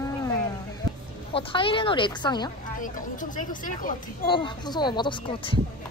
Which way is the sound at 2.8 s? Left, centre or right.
Left.